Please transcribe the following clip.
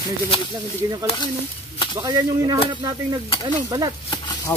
Medyo maliit lang, hindi ganyan kalaki, no? Baka yan yung hinahanap natin balat.